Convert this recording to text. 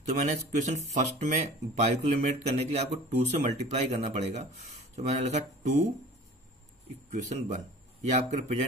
तो मैंने equation first में y को एलिमिनेट करने के लिए आपको 2 से मल्टीप्लाई करना पड़ेगा। तो मैंने लिखा 2 इक्वेशन 1, ये आपका रिप्रेजेंट।